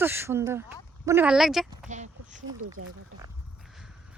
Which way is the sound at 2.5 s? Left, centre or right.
Right.